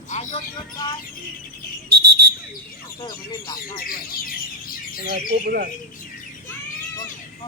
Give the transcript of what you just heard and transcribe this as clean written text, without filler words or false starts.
หยุดหยุดก่อน เตอร์ไปเล่นหลังได้ด้วย อะไรปุ๊บเลย